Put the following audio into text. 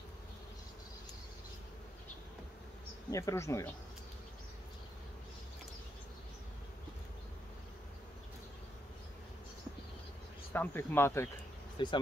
Nie próżnują. Z tamtych matek, z tej samej.